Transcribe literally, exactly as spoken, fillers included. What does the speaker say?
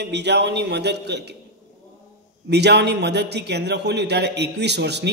બીજાઓની મદદ બીજાઓની મદદથી કેન્દ્ર ખોલ્યું ત્યારે એકવીસ વર્ષની.